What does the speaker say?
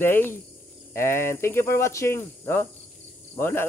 Day. And thank you for watching, no? Mao na.